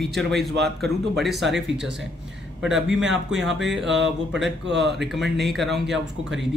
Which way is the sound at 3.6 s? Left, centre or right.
Right.